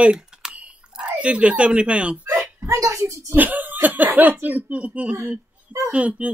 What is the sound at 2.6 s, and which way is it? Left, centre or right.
Speech, right.